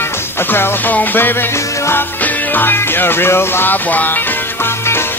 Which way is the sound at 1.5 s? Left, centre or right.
Left.